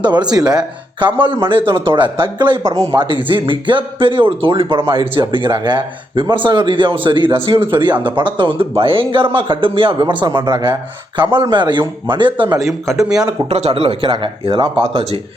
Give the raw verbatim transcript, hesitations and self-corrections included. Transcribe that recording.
அந்த வரிசையில் கமல் மணிரத்னத்தோட தக்லை படமும் மாட்டிக்கிச்சு. மிகப்பெரிய ஒரு தோல்வி படமாக ஆயிடுச்சு அப்படிங்கிறாங்க. விமர்சகர் ரீதியாகவும் சரி, ரசிகர்களும் சரி, அந்த படத்தை வந்து பயங்கரமாக கடுமையாக விமர்சனம் பண்ணுறாங்க. கமல் மேலையும் மணிரத்னம் மேலையும் கடுமையான குற்றச்சாட்டுல வைக்கிறாங்க. இதெல்லாம் பார்த்தாச்சு.